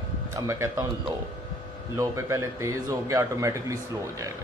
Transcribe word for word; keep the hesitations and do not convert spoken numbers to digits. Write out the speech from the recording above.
अब मैं कहता हूँ लो, लो पे पहले तेज़ हो गया, ऑटोमेटिकली स्लो हो जाएगा।